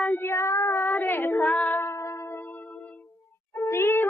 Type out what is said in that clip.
ကြားတဲ့အခါ သီ